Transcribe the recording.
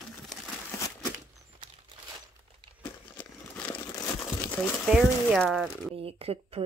So it's very, you could put